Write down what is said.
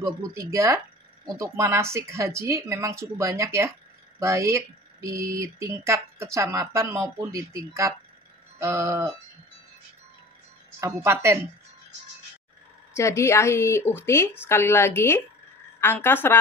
2023 untuk manasik haji memang cukup banyak ya, baik di tingkat kecamatan maupun di tingkat kabupaten. Jadi ahi uhti, sekali lagi angka